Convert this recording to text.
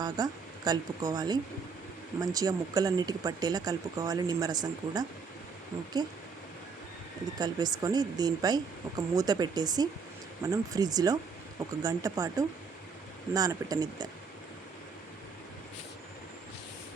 బాగా కలుపుకోవాలి. మంచిగా ముక్కలన్నిటికీ పట్టేలా కలుపుకోవాలి నిమ్మరసం కూడా. ఓకే, ఇది కలిపేసుకొని దీనిపై ఒక మూత పెట్టేసి మనం ఫ్రిడ్జ్లో ఒక గంట పాటు నానబెట్టనిద్దాం.